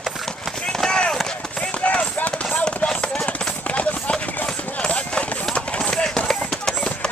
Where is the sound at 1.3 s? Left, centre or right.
Left.